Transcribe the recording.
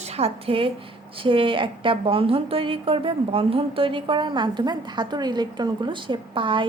সাথে সে একটা বন্ধন তৈরি করবে। বন্ধন তৈরি করার মাধ্যমে ধাতুর ইলেকট্রনগুলো সে পাই।